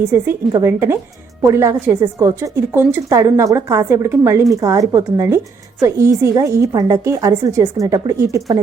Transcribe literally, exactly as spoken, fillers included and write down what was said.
తీసేసి ఇంకా వెంటనే పొడిలాగా చేసేసుకోవచ్చు. ఇది కొంచెం తడున్నా కూడా కాసేపటికి మళ్ళీ మీకు ఆరిపోతుందండి. సో ఈజీగా ఈ పండక్కి అరిసెలు చేసుకునేటప్పుడు ఈ టిప్ అనేది.